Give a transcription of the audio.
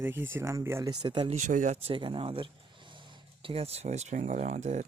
দেখিয়েছিলাম 42-43 হয়ে যাচ্ছে এখানে আমাদের, ঠিক আছে, ওয়েস্ট বেঙ্গলে আমাদের।